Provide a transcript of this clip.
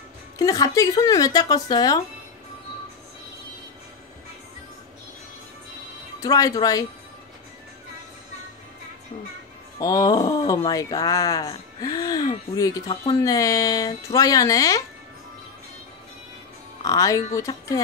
근데 갑자기 손을 왜 닦았어요? Dry, dry. Oh my God. 우리 애기 다 컸네. 드라이하네? 아이고, 착해.